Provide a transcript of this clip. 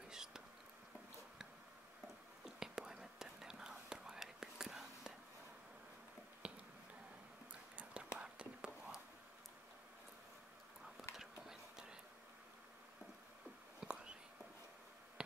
Questo. E poi metterne un altro magari più grande in qualche altra parte, tipo qua. Qua potremmo mettere così.